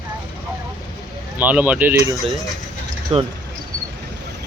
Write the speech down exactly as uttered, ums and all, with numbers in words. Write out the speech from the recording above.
మాలో బట్టి రేటు ఉంటుంది. చూడండి.